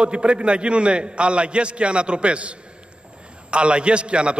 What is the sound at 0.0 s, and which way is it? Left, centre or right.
A man's voice, right.